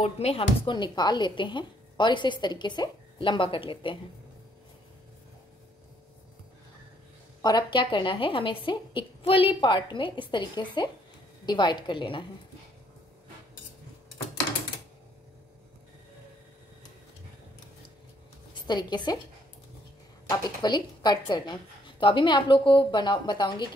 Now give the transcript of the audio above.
Board में हम इसको निकाल लेते हैं और इसे इस तरीके से लंबा कर लेते हैं। और अब क्या करना है, हमें इसे इक्वली पार्ट में इस तरीके से डिवाइड कर लेना है। इस तरीके से आप इक्वली कट कर लें। तो अभी मैं आप लोगों को बताऊंगी कि।